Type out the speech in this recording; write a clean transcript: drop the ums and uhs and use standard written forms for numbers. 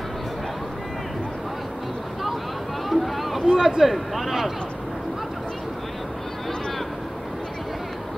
აბულაძე! არა.